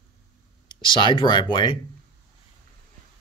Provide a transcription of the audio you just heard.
Side driveway.